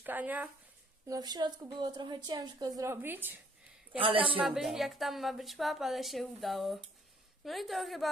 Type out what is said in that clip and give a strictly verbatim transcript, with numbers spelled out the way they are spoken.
Mieszkania. No w środku było trochę ciężko zrobić. Jak tam Ale się udało. ma być, jak tam ma być pub, ale się udało. No i to chyba.